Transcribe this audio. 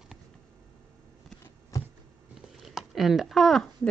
And